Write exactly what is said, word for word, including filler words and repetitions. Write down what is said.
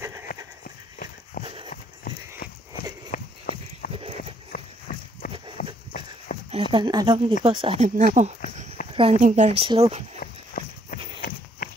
I run alone because I am now running very slow.